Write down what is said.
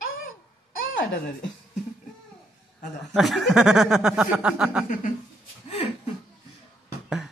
అంటుంది అది. అదా.